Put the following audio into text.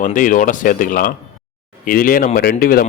வந்து இதோட சேர்த்துக்கலாம். இதுலேயே நம்ம ரெண்டு விதமான.